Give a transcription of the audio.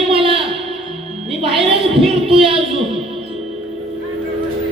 मला, मी बाहेरच फिरतोय अजून.